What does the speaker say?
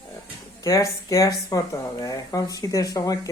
Cats cats পরতে হবে এখন শীতের সময়।